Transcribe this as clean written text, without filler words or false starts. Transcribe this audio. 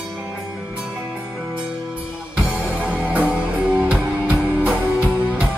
(no speech)